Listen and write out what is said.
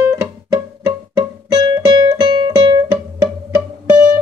(no speech)